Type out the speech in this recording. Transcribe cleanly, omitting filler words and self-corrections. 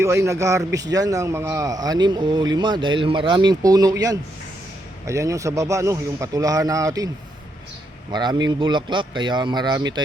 Ay nag-harvest dyan ng mga 6 o 5 dahil maraming puno yan. Ayan yung sa baba, no, yung patulahan natin. Maraming bulaklak kaya marami tayo.